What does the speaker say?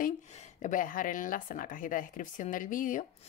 Les voy a dejar el enlace en la cajita de descripción del vídeo.